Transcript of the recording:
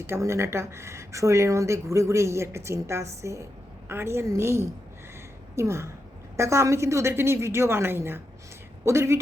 কেমন যেন একটা শরীরের মধ্যে ঘুরে ঘুরে এই একটা চিন্তা আসছে, আরিয়ান নেই। ইমা, দেখো আমি কিন্তু ওদেরকে নিয়ে ভিডিও বানাই না, ওদের ভিডিও।